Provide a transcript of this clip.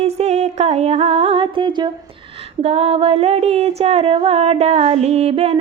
શેકાય હાથ જો. ગાવલડી ચરવા ડાલી બેન.